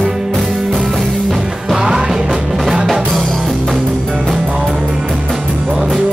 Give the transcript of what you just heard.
My Indiana mama.